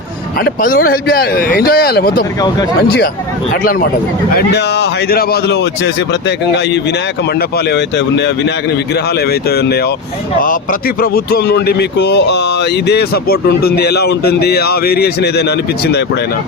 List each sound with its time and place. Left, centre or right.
0.3 s a man's voice: left
3.5 s a man's voice: left